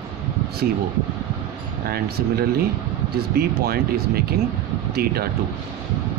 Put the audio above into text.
CO, and similarly this B point is making theta 2.